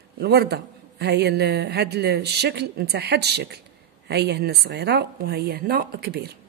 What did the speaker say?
الورده هي هاد الشكل نتاع هاد الشكل، هي هنا صغيرة وهي هنا كبير.